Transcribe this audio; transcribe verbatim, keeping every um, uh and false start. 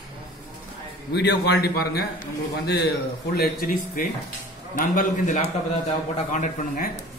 Video quality பாருங்க, உங்களுக்கு வந்து full HD screen. நண்பர்களுக்கு இந்த லேப்டாப் ஏதாவது தேவைப்பட்டால் கான்டாக்ட் பண்ணுங்க.